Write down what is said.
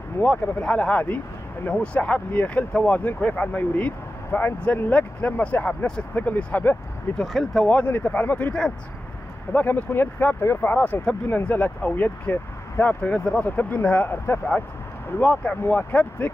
المواكبه في الحالة هذه انه هو سحب ليخل توازنك ويفعل ما يريد، فانت زلقت لما سحب نفس الثقل اللي يسحبه لتخل توازن لتفعل ما تريد انت. فذاك لما تكون يدك ثابتة ويرفع راسه وتبدو انها نزلت، أو يدك ثابتة وينزل راسه وتبدو انها ارتفعت، الواقع مواكبتك.